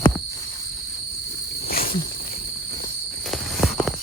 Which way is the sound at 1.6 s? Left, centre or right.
Left.